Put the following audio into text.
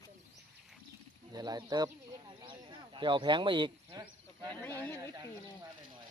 เดี๋ยวหลายเติบ ไปเอาแผงมาอีก ไม่เห็นอีปีนี่